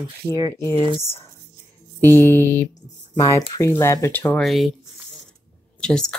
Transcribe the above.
Here is my Prelaboratory just